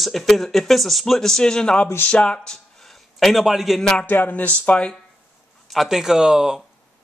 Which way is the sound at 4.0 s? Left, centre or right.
Left.